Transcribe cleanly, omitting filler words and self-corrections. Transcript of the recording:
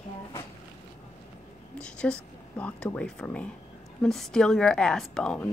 She just walked away from me. I'm gonna steal your ass bone.